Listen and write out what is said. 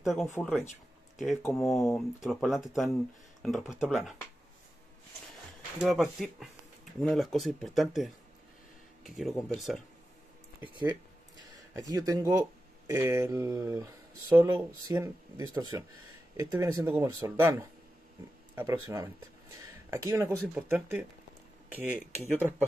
Está con full range, que es como que los parlantes están en respuesta plana. Quiero partir, una de las cosas importantes que quiero conversar es que aquí yo tengo el solo 100 distorsión. Este viene siendo como el Soldano aproximadamente. Aquí hay una cosa importante que yo traspasé.